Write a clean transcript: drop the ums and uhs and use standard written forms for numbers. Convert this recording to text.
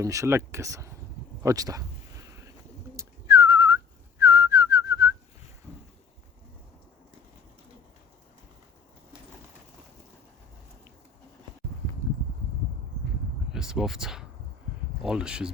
Mi się lekkie są. Chodź ta. Jest łowca. Ale się.